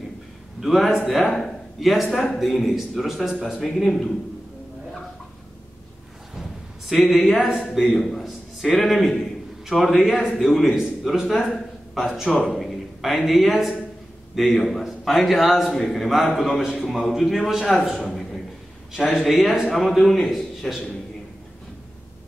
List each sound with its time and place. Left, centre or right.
0.6 s a man's voice: centre
6.9 s a man's voice: centre
11.3 s a man's voice: centre
11.9 s a man's voice: centre
18.9 s a man's voice: centre